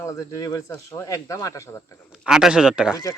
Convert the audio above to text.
Bangladesh delivery charge সহ একদম 28,000 টাকা ভাই। 28,000 টাকা। দুইটা।